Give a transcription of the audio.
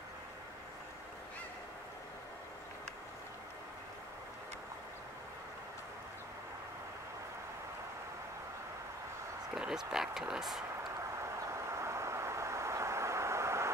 He's got his back to us.